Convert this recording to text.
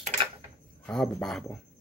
Rabo, barba.